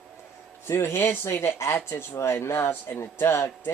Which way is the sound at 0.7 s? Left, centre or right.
Left.